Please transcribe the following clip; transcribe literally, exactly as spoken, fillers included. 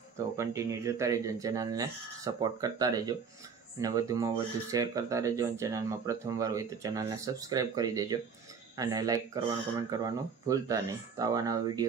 તો કન્ટિન્યુ જોતા રહેજો અને ચેનલને સપોર્ટ કરતા રહેજો અને વધુમાં વધુ શેર કરતા રહેજો. અને ચેનલમાં પ્રથમવાર હોય તો ચેનલને સબસ્ક્રાઈબ કરી દેજો અને લાઇક કરવાનું, કમેન્ટ કરવાનું ભૂલતા નહીં. તો આવા નવા વીડિયો.